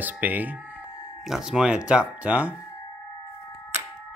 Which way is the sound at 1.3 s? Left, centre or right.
Centre.